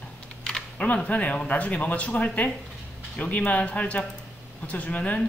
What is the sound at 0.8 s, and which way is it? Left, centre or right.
Speech, left.